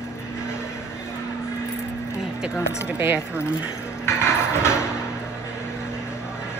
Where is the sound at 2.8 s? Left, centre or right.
Right.